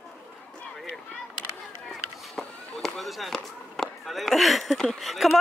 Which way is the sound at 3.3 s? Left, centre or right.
Centre.